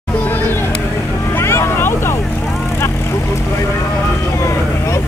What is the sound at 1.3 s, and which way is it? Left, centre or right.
Vehicle, left.